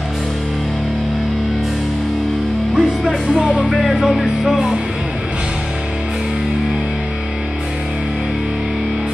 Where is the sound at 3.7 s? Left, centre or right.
Centre.